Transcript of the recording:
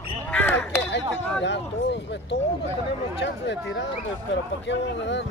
Hay que tirar todos, güey. Todos tenemos chance de tirar, güey. Pero ¿para qué vamos a dar?